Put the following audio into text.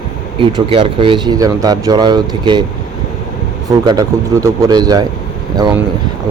ইউট্রোকেয়ার খাইয়েছি যেন তার জরায়ু থেকে ফুলকাটা খুব দ্রুত পড়ে যায় এবং।